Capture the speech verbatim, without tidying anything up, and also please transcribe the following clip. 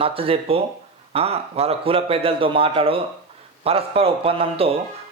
నచ్చజెప్పో, వాళ్ళ కుల పెద్దలతో మాట్లాడో, పరస్పర ఒప్పందంతో.